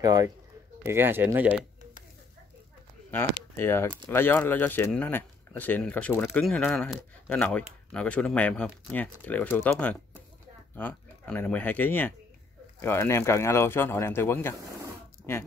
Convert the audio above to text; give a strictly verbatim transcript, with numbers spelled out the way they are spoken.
Rồi thì cái hàng xịn nó vậy đó, thì uh, lá gió lá gió xịn nó nè, nó xịn cao su nó cứng hơn đó, nó, nó nội nội cao su nó mềm hơn nha, chất liệu cao su tốt hơn. Đó, thằng này là mười hai ki lô gam nha. Rồi anh em cần alo số điện thoại này em tư vấn cho nha.